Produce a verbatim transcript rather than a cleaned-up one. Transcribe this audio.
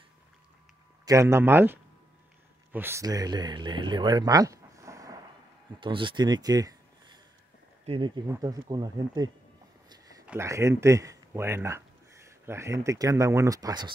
que anda mal, pues le, le, le, le va a ir mal. Entonces tiene que, tiene que juntarse con la gente, la gente buena, la gente que anda en buenos pasos.